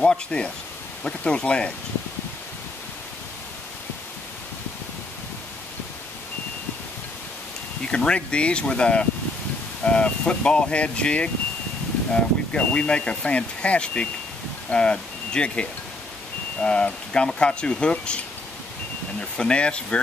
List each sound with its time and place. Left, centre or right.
0.0 s speech: centre
7.8 s speech: centre